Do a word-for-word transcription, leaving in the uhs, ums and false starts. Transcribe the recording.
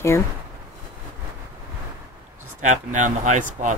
Can. Just tapping down the high spot.